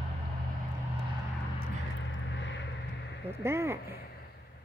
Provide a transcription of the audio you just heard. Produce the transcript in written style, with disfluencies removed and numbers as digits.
Like that.